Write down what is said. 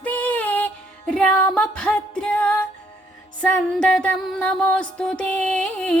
രാമഭദ്ര സന്തതം നമോസ്തു തേ.